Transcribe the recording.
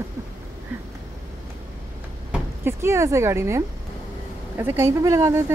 किसकी है वैसे गाड़ी ने? ऐसे कहीं पे भी लगा देते।